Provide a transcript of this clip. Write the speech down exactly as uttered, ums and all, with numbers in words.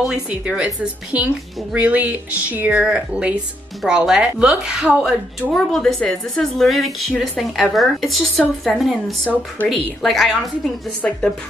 Fully see-through. It's this pink, really sheer lace bralette. Look how adorable this is. This is literally the cutest thing ever. It's just so feminine and so pretty. Like, I honestly think this is like the